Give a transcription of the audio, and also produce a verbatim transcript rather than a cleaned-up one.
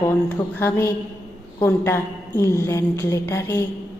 বন্ধ খামে, কোনটা ইনল্যান্ড লেটারে।